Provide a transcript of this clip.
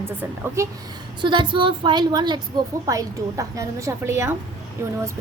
ഉണ്ട്. Okay, so that's for pile 1. Let's go for pile 2 കേട്ടോ. ഞാനൊന്ന് ഷഫിൾ ചെയ്യാം. യൂണിവേഴ്സ്.